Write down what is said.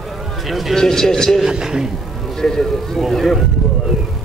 Che, che, che. Che, che, che.